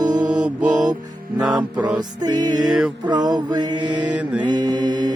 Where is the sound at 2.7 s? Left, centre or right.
Centre.